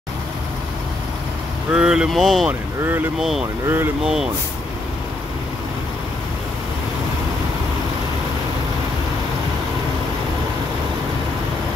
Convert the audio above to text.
Early morning, early morning, early morning.